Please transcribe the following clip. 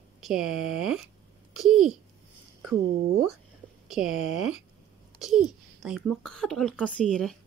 كا كي، كو كا كي. طيب مقاطعه القصيرة.